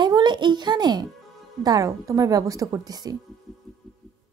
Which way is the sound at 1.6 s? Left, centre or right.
Centre.